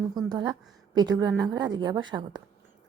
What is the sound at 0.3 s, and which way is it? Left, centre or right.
A woman's voice, centre.